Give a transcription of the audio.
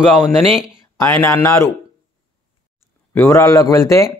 ఉందని ఆయన అన్నారు. వివరాల్లోకి వెళ్తే.